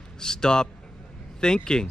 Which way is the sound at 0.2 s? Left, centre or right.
Centre.